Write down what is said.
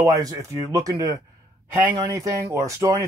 Otherwise, if you're looking to hang or anything or store anything,